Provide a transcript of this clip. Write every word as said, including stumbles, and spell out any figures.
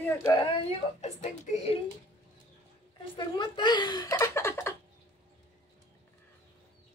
Kaayo, astag tiil. Astag mata.